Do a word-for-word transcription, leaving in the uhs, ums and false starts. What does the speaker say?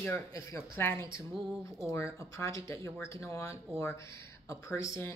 You're, if you're planning to move, or a project that you're working on, or a person.